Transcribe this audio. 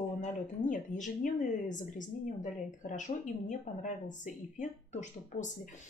Налета. Нет, ежедневные загрязнения удаляет хорошо, и мне понравился эффект, то, что после